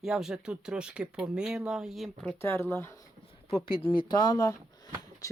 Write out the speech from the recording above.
Я вже тут трошки помила їм, протерла, попідмітала.